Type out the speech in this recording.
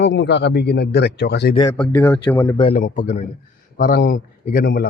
Huwag mong kakabigin ng diretso kasi pag diniretso yung manibela mo, pag gano'n, parang igano mo lang.